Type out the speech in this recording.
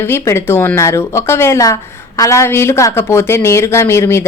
పెడుతూ ఉన్నారు. ఒకవేళ అలా వీలు కాకపోతే నేరుగా మీరు మీ